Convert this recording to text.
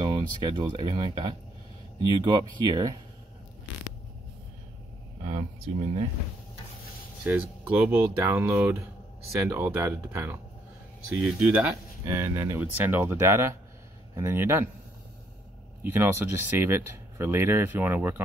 Zones, schedules, everything like that. And you go up here, zoom in there. It says global download, send all data to panel. So you do that, and then it would send all the data, and then you're done. You can also just save it for later if you want to work on.